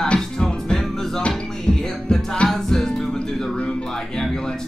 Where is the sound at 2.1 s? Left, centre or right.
Left.